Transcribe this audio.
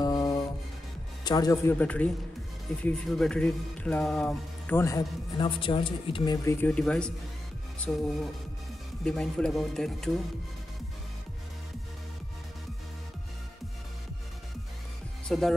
charge of your battery. If your battery don't have enough charge, it may break your device, so be mindful about that too. So the